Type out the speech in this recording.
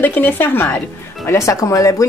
Aqui nesse armário. Olha só como ela é bonita.